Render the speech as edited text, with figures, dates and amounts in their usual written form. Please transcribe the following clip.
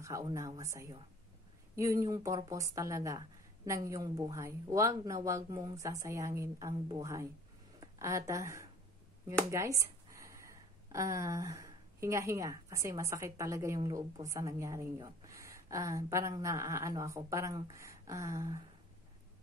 Makakaunawa sa'yo. Yun yung purpose talaga ng iyong buhay. Huwag na huwag mong sasayangin ang buhay. At yun guys, hinga-hinga kasi masakit talaga yung loob ko sa nangyaring yun. Parang naaano ako, parang